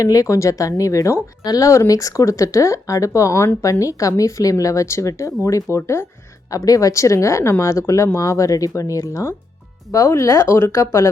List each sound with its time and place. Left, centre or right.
0.0 s speech: left
6.5 s speech: left